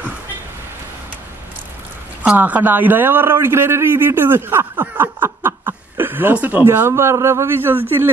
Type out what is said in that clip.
ആ കണ്ട, ഇതാ ഞാൻ പറഞ്ഞ ഒഴിക്കുന്ന രീതി ഇട്ടത്. ഗ്ലൗസ് ഇട്ടോ? ഞാൻ പറഞ്ഞപ്പോ വിശ്വസിച്ചില്ലേ?